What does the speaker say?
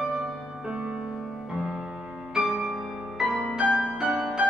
(no speech)